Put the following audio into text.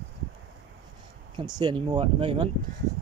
Can't see any more at the moment.